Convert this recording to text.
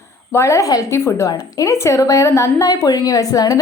വളരെ ഹെൽത്തി ഫുഡുമാണ്. ഇനി ചെറുപയർ നന്നായി പുഴുങ്ങി വെച്ചതാണ്.